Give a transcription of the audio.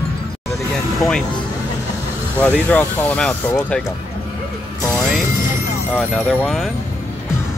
But again, coins. Well, these are all small amounts, but we'll take them. Coins. Oh, another one.